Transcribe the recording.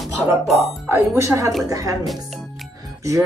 I wish I had like a hand mix.